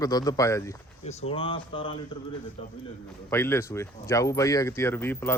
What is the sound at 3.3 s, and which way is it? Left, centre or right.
A man's voice, centre.